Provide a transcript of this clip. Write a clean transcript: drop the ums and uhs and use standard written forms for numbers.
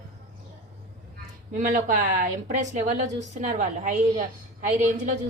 మిమ్మల్ని ఒక ఎంప్రెస్ లెవెల్లో చూస్తున్నారు వాళ్ళు, హై రేంజ్లో.